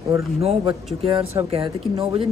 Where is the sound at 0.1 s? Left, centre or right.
Centre.